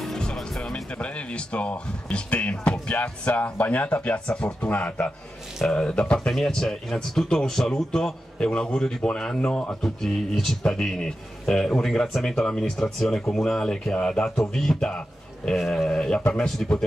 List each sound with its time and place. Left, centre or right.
0.0 s speech: centre